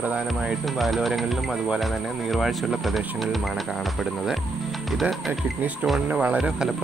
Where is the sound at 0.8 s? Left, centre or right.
Centre.